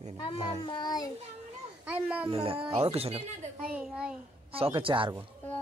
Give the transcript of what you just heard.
ले ले, और कुछ ले? 100 के चार गो।